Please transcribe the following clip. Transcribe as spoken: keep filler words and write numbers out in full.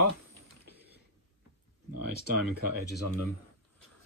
Nice diamond cut edges on them.